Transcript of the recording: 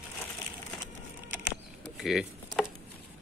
Oke.